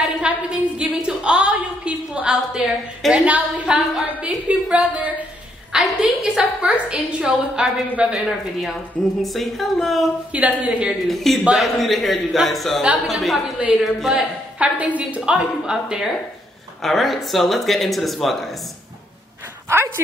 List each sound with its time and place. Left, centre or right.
0.0 s a woman's voice: centre
10.3 s a woman's voice: centre
11.1 s a woman's voice: centre
16.8 s speech: centre
19.7 s speech: right